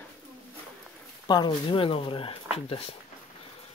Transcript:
Парно да има едно време. Чудесно.